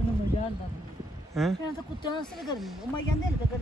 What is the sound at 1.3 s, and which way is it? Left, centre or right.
Speech, centre.